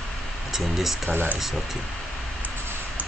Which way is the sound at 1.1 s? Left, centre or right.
Right.